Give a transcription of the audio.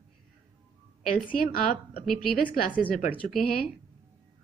LCM आप अपनी previous classes में पढ़ चुके हैं।